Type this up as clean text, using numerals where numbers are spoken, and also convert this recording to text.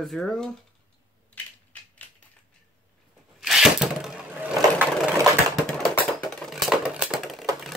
0.